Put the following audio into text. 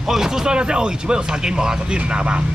乌鱼子算了，这乌鱼一尾有3斤无啊？绝对毋若吧。